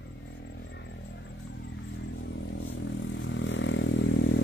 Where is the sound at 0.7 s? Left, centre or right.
Left.